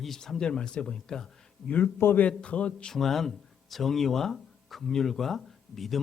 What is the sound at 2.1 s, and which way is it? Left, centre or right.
Speech, left.